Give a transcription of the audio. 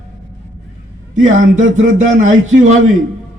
ती अंधश्रद्धा नाहीशी व्हावी.